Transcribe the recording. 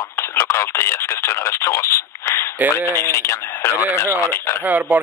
Lokalt i Eskilstuna, Västerås. Är det hörbar?